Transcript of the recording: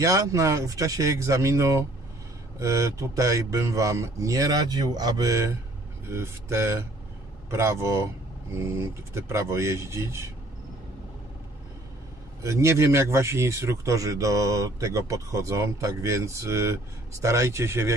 Ja w czasie egzaminu tutaj bym wam nie radził, aby w te prawo jeździć. Nie wiem, jak wasi instruktorzy do tego podchodzą, tak więc starajcie się w